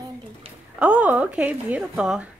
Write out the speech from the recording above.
Oh, okay, beautiful.